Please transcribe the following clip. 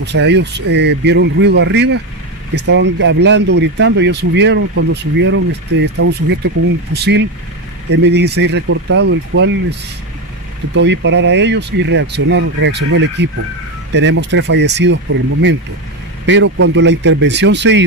O sea, ellos vieron ruido arriba, estaban hablando, gritando, ellos subieron. Cuando subieron, estaba un sujeto con un fusil M16 recortado, el cual les intentó disparar a ellos y reaccionó el equipo. Tenemos 3 fallecidos por el momento. Pero cuando la intervención se hizo,